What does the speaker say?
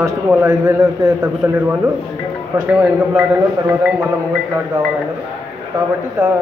లాస్ట్కు మళ్ళీ 5,000కే తగ్గుతలేరు వాళ్ళు. ఫస్ట్ ఏమో వెనక ప్లాట్ అన్నారు, తర్వాత మళ్ళీ ముంగటి ప్లాట్ కావాలన్నారు. కాబట్టి.